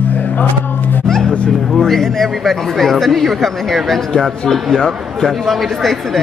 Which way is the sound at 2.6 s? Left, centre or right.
Centre.